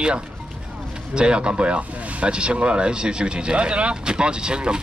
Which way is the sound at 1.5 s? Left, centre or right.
Right.